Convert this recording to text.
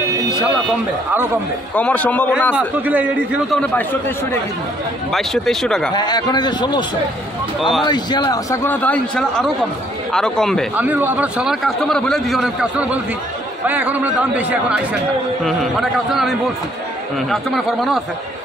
ইনশাল্লাহ কমবে, আরো কমবে। কমার সম্ভাবনা আছে। মাত্র ছিল এডি ছিল তো আমরা 2200-2300 টাকা কেজি। 2200-2300 টাকা। হ্যাঁ, এখন এই যে 1600। আমার ইনশাল্লাহ আশা করা যায় ইনশাল্লাহ আরো কমবে। আরো কমবে। আমি আবার সবার কাস্টমার বলে দিই, অনেক কাস্টমার বলছি ভাই এখন আমরা দাম বেশি, এখন আইসেন না। অনেক কাস্টমার আমি বলছি, কাস্টমার ফরমানো আছে।